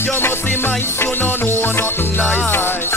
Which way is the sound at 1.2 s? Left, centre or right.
Left.